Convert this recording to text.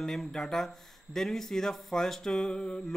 Name data. Then we see the first.